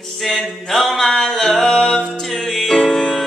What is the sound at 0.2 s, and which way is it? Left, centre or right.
Music, centre.